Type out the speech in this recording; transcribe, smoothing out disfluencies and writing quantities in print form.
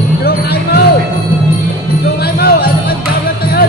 ជ្រុកដៃមក ជ្រុកដៃមក ឲ្យទៅចូលលើទៅ។